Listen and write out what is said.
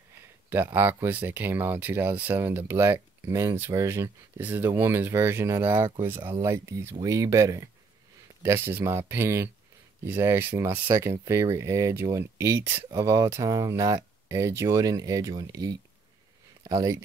The Aquas that came out in 2007, the black men's version. This is the women's version of the Aquas. I like these way better. That's just my opinion. These are actually my second favorite Air Jordan 8 of all time. Not Air Jordan, Air Jordan 8. I like